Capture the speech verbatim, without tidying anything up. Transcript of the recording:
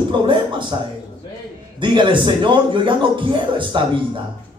Problemas a Él. Dígale: Señor, yo ya no quiero esta vida.